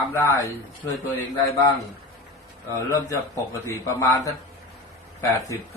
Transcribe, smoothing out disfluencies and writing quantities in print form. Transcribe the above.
ำได้ช่วยตัวเองได้บ้าง เริ่มจะปกติประมาณสัก80